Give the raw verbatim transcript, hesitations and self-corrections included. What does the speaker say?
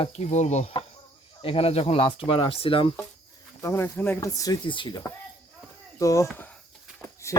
কি বলবো, এখানে যখন লাস্টবার আসছিলাম তখন এখানে একটা স্মৃতি ছিল। তো।